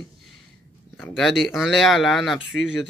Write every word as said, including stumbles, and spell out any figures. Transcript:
N ap gade anlè a la, n ap swiv yo.